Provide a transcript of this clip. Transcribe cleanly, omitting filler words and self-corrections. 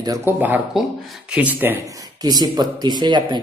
इधर को बाहर को खींचते हैं किसी पत्ती से या।